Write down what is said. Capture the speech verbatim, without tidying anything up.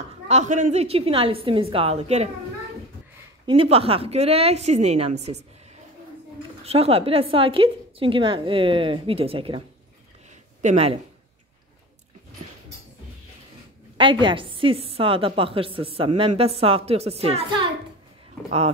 Axırıncı iki finalistimiz qaldı. Görək. İndi baxaq, görək siz nə eləmisiniz. Uşaqlar, biraz sakit, çünki mən e, video çəkirəm. Deməli, əgər siz saata baxırsınızsa, mənbə saatdır yoxsa siz? Saat.